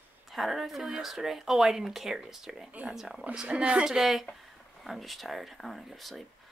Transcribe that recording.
How did I feel yesterday? Oh, I didn't care yesterday. That's how it was. And now today, I'm just tired. I want to go sleep.